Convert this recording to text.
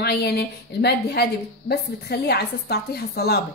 معينة، المادة هذه بس بتخليها على أساس تعطيها صلابة.